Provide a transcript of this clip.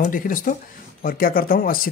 हूँ। देखिए दोस्तों, और क्या करता हूँ, अच्छी।